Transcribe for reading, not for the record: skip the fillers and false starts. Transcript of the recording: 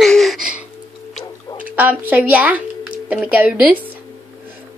So yeah, then we go this.